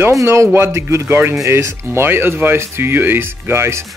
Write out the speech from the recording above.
Don't know what the Good Guardian is, my advice to you is, guys,